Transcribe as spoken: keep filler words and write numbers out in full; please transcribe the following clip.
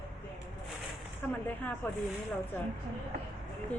ถ้ามันได้ห้าพอดีนี่เราจะ